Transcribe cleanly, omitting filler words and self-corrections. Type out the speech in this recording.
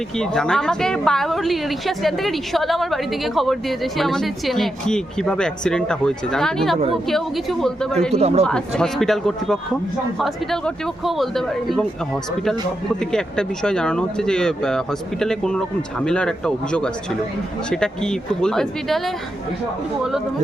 কি জানা গেছে? আমাকে বারবার রিক্সা স্ট্যান্ড থেকে রিক্সাওয়ালা আমার বাড়িতে গিয়ে খবর দিয়েছে, সে মানে আমাদের চেনে। কিভাবে অ্যাক্সিডেন্টটা হয়েছে জানতে জানি না, কেউ কিছু বলতে পারেনি। বাস থেকে। হসপিটাল কর্তৃপক্ষ? হসপিটাল কর্তৃপক্ষও বলতে পারেনি। এবং হসপিটাল পক্ষ থেকে একটা বিষয় জানানো হচ্ছে যে হসপিটালে কোনো রকম ঝামেলার একটা অভিযোগ আসছিল, সেটা কি একটু বলবেন? হসপিটালে বলো তুমি।